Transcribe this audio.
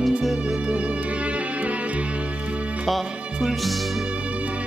바꿀 수.